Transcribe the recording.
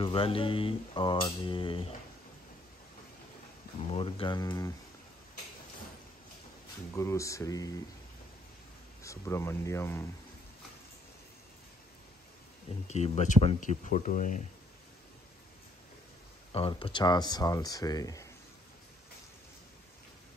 Valley और ये मुरुगन गुरु श्री सुब्रमण्यम, इनकी बचपन की फोटोएं और 50 साल से।